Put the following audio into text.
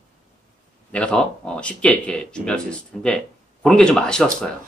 내가 더 쉽게 이렇게 준비할 수 있을 텐데 그런 게 좀 아쉬웠어요.